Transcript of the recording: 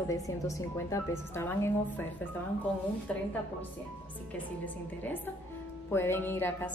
De 150 pesos, estaban en oferta, estaban con un 30%, así que si les interesa pueden ir a